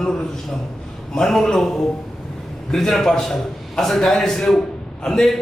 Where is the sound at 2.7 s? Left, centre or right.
Centre.